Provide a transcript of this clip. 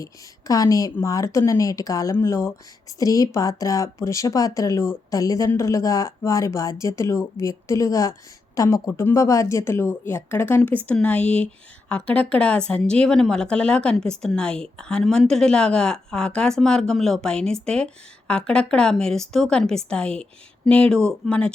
కానీ మారుతున్న నేటి కాలంలో స్త్రీ పాత్ర, పురుష పాత్రలు, తల్లిదండ్రులుగా వారి బాధ్యతలు, వ్యక్తులుగా తమ కుటుంబ బాధ్యతలు ఎక్కడ కనిపిస్తున్నాయి? అక్కడక్కడ సంజీవని మొలకలలా కనిపిస్తున్నాయి. హనుమంతుడిలాగా ఆకాశ మార్గంలో పయనిస్తే అక్కడక్కడ మెరుస్తూ కనిపిస్తాయి. నేడు మన.